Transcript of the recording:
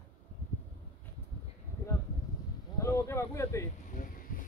Hasta luego, Keva, cuídate.